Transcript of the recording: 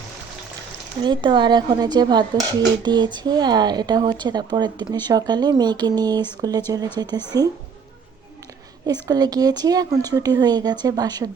এই তো, আর এখন এই যে ভাত বসিয়ে দিয়েছি। আর এটা হচ্ছে তারপরের দিনের সকালে মেয়েকে নিয়ে স্কুলে চলে যেতেছি। স্কুলে গিয়েছি, এখন ছুটি হয়ে গেছে, বাসার।